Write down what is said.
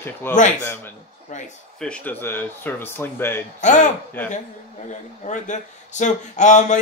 Kick low with them, and Fish does a sort of a sling blade. So, oh, yeah. Okay. All right. There. So,